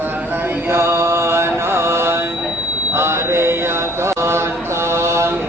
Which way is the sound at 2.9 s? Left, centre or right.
Right.